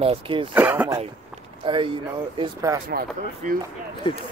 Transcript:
Ass kids, so I'm like, hey, you know, it's past my curfew.